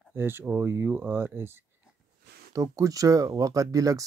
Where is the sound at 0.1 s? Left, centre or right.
Right.